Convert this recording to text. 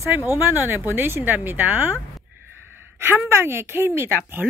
사장님 5만원에 보내신답니다. 한 방에 K입니다.